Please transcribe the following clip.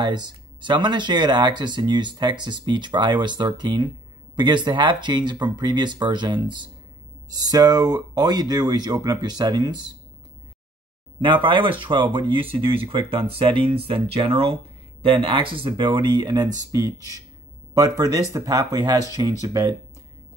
Guys, so I'm going to show you how to access and use text-to-speech for iOS 13 because they have changed it from previous versions. So all you do is you open up your settings. Now for iOS 12, what you used to do is you clicked on settings, then general, then accessibility, and then speech. But for this, the pathway has changed a bit.